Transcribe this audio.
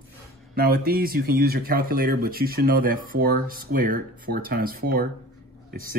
Now with these, you can use your calculator, but you should know that 4 squared, 4 times 4 is